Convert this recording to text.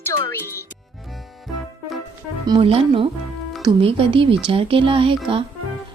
मुलांनो, तुम्ही कधी विचार केला आहे का?